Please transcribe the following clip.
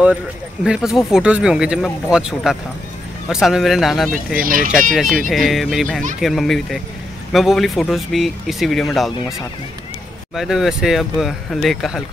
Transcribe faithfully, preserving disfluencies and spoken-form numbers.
और मेरे पास वो फ़ोटोज़ भी होंगे जब मैं बहुत छोटा था, और साथ में मेरे नाना भी थे, मेरे चाचा चाची भी थे, मेरी बहन भी थी और मम्मी भी थे। मैं वो वाली फ़ोटोज़ भी इसी वीडियो में डाल दूँगा साथ में। Bye the way वैसे अब लेह का हल्का।